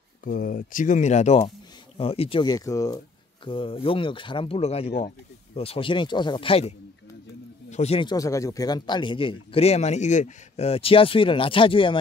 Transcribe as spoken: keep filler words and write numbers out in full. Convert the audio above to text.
그 지금이라도 어 이쪽에 그, 그 용역 사람 불러가지고 그 소시랭이 쪼사가 파야 돼. 소시랭이 쪼사가지고 배관 빨리 해줘야 돼. 그래야만 이게 어 지하 수위를 낮춰줘야만.